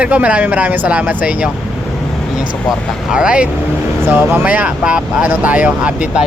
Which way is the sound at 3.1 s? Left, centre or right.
Centre.